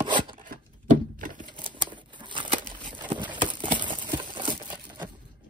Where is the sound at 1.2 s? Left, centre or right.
Right.